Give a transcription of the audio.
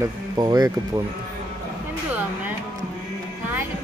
പുകയൊക്കെ പോന്നു. എന്തുവാ അമ്മേ?